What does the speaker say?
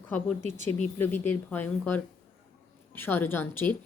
খবর দিচ্ছে বিপ্লবীদের ভয়ঙ্কর ষড়যন্ত্রের।